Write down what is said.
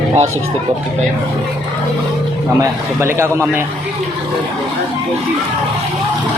Ah, 60-45. Mamaya, babalik ako mamaya.